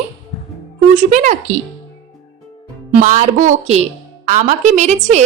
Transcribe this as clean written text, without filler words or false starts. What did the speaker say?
পুষবে নাকি? মারবো ওকে, আমাকে মেরেছে।